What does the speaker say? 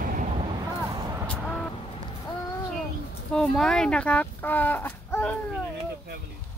Oh my, nakaka... We're gonna end up having.